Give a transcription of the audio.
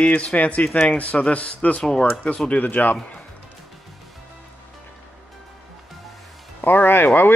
These fancy things, so this will work. This will do the job. All right, while we